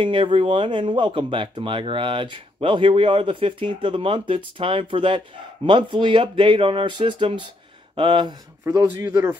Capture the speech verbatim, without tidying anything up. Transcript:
Everyone, and welcome back to my garage. Well, here we are, the fifteenth of the month. It's time for that monthly update on our systems. Uh, for those of you that are